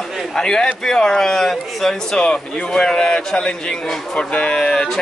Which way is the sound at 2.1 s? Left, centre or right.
Centre.